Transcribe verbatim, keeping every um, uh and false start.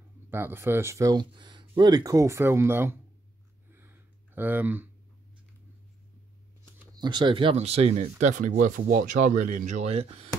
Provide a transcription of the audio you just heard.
About the first film. Really cool film though. Um, like I say, if you haven't seen it, definitely worth a watch. I really enjoy it.